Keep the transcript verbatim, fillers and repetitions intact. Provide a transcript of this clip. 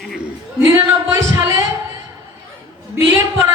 নিরানব্বই সালে বিএড পড়া।